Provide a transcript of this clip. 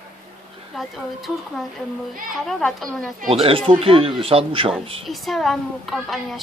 რატო თურქმა თქვა, რომ რატომ მონათლე? ხო და ეს თურქი სად მუშაობს? ისევ ამ კომპანიაში.